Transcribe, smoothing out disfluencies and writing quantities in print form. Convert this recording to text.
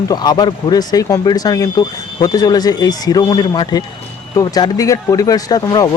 কিন্তু আবার ঘুরে সেই কম্পিটিশান কিন্তু হতে চলেছে এই শিরোমণির মাঠে। তো চারিদিকের পরিবেশটা তোমরা।